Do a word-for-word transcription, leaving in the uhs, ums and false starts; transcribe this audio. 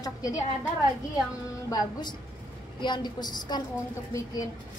Jadi ada ragi yang bagus yang dikhususkan untuk bikin.